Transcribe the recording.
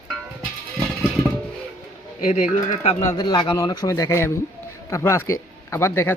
এই রেগুলেটরটা আপনাদের লাগানো অনেক সময় দেখাই আমি, তারপর আজকে আবার দেখা।